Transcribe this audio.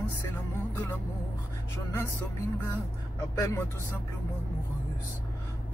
C'est l'amour de l'amour. Jonas Ominga, appelle-moi tout simplement amoureuse.